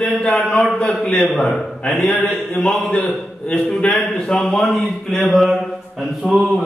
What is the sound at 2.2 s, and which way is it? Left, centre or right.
A man's voice, centre.